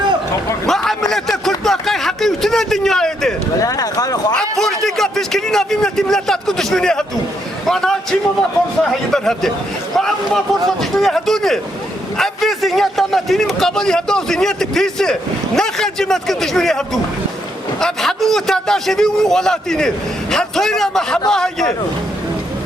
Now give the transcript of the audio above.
Ma em milete Kurd ma qey heqî û tune dinyayê de. Em polîtîka pêşkirîna vî miletî mileta dikin dijminê hevdû. Ma niha çî ma va polisa heyî ber hev de. Ma em va polisa dijminê hevdû ne. Em vê zihniyeta me tînî miqabalî hevdû ew zihniyetê pîs e. Ne xercî me dikin dijminê hevdû. Em hemû wetandaşê vî welatî ne. Her toyra me hema heye.